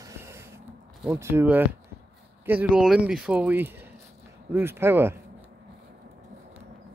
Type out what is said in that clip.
Want to get it all in before we lose power.